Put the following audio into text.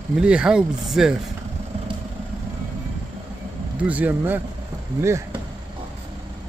مليحة وبزاف. Deuxième main مليح.